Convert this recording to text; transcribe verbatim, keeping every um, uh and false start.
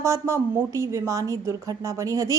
અમદાવાદમાં મોટી વિમાની દુર્ઘટના બની હતી.